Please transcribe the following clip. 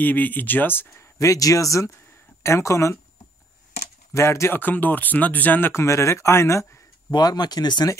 İyi bir cihaz ve cihazın Emco'nun verdiği akım doğrultusunda düzenli akım vererek aynı buhar makinesini